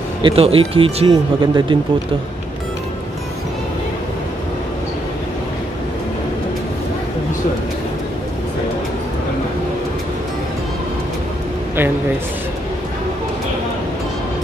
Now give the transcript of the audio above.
Ito AKG, maganda din po to. Ayan guys.